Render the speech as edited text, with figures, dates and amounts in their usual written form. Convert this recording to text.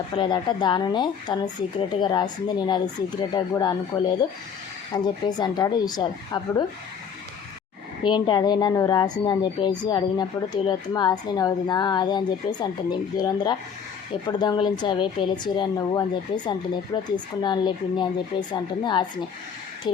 చెప్పలేదట, దానినే తను సీక్రెట్గా రాసింది, నేను అది సీక్రెట్గా కూడా అనుకోలేదు అని చెప్పేసి అంటాడు విశాల్. అప్పుడు ఏంటి అదేనా నువ్వు రాసింది అని చెప్పేసి అడిగినప్పుడు తిలోత్తమ హాసిని నవ్వుతుంది. అదే అని చెప్పేసి అంటుంది. దురంధ్ర ఎప్పుడు దొంగిలించావే పెళ్లి చీర నువ్వు అని చెప్పేసి అంటుంది. ఎప్పుడో తీసుకున్నానులే పిన్ని అని చెప్పేసి అంటుంది హాసిని.